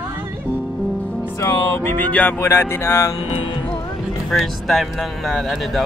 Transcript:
So, bibidyohan po natin ang first time ng na, ano daw.